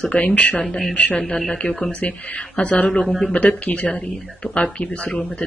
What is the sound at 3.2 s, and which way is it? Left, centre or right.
Speech, left.